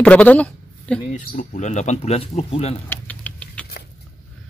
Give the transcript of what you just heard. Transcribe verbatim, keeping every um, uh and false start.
Berapa tahun? Ini sepuluh bulan, delapan bulan, sepuluh bulan.